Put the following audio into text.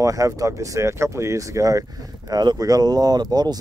I have dug this out a couple of years ago. Look, we got a lot of bottles.